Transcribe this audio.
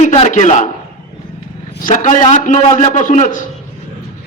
तारखेला सकाळी 8-9 वाजल्यापासूनच.